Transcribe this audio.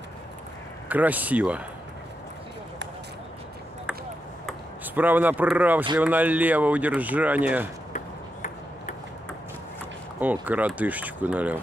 Красиво. Справа направо, слева налево, удержание. О, коротышечку налево.